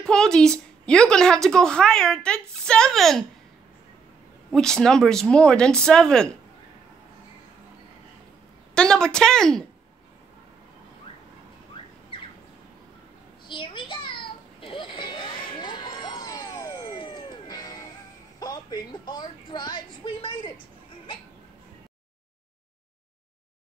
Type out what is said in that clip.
Posies, you're gonna have to go higher than 7. Which number is more than 7? The number 10! Here we go! Hopping hard drives, we made it!